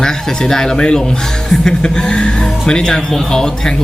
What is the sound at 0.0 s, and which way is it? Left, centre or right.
Speech, centre.